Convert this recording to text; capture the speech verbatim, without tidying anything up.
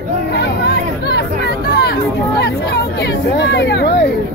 Come ride a bus with us! Let's go get Snyder! Right.